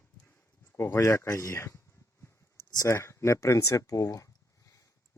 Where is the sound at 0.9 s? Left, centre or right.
Left.